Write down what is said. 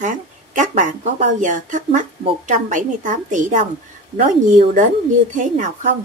Tháng. Các bạn có bao giờ thắc mắc 178 tỷ đồng nó nhiều đến như thế nào không?